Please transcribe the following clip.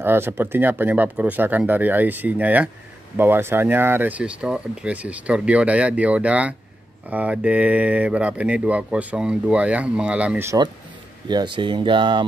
Sepertinya penyebab kerusakan dari IC-nya ya, bahwasanya resistor dioda ya, dioda D berapa ini 202 ya, mengalami short ya, sehingga